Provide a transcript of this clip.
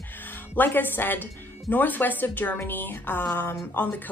Like I said, northwest of Germany, on the